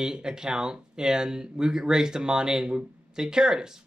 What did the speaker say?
account, and we raise the money and we take care of this.